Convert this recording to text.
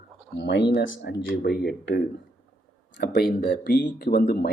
Minus 5/8. அப்போ இந்த பிக்கு வந்து.